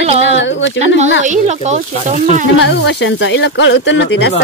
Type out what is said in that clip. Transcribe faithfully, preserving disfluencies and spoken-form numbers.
Lo chúng nó ít là có chỉ tao mà. Nhưng mà ư sẵn rồi ít là có lỡ tôi nó thì đã.